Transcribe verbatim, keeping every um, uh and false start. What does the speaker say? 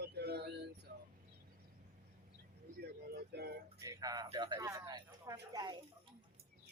หนึ่งสอง โอเคครับเดี๋ยวใส่รูปให้ ประทับใจ